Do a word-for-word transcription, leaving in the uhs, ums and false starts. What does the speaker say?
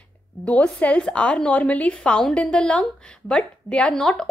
Those cells are normally found in the lung, but they are not